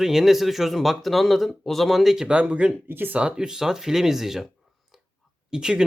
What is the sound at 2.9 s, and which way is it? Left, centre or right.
Speech, right.